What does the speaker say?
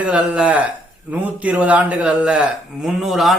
அல்ல, 120 ஆண்டுகள் அல்ல, 300 ஆண்டு.